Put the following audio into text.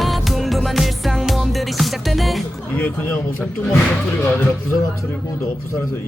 궁금한 일상 모험들이 시작되네. 이게 그냥 뭐 생뚱맞은 사투리가 아니라 부산 사투리고 너가 부산에서.